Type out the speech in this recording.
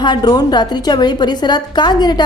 हा ड्रोन रात्रीच्या वेळी परिसरात का गिरटा?